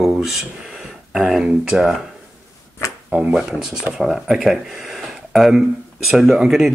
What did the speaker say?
And on weapons and stuff like that. Okay, so look, I'm going to